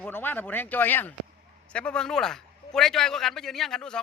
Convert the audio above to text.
พุ้นออกมา ถ้าพุ้นแฮงจ่อยแฮง ใส่มาเบิ่งดูล่ะ ผู้ใดจ่อยกว่ากัน มายืนเฮียงกันดูสอง